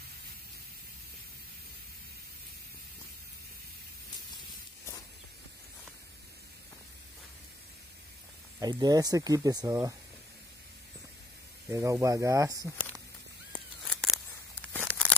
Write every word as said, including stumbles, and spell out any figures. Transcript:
A ideia é essa aqui, pessoal. Pegar o bagaço.